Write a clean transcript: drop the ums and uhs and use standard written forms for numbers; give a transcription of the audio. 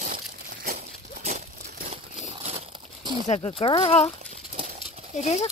He's a good girl. It is a